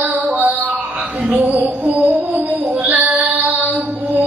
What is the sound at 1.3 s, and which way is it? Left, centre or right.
Music, right.